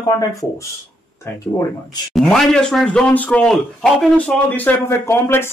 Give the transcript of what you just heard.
Contact force. Thank you very much. My dear students, don't scroll. How can you solve this type of a complex